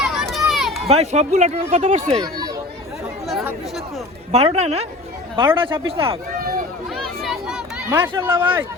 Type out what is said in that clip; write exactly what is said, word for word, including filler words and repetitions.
ভাই, সবগুলা টোটাল কত পড়ছে? বারোটা না? বারোটা ছাব্বিশ লাখ। মাশাল্লাহ ভাই।